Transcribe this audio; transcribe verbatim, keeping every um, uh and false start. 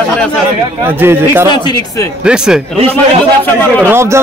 জি জি, কারণ রিক্সে রমজান।